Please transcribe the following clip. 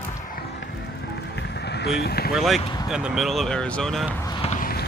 We're like in the middle of Arizona.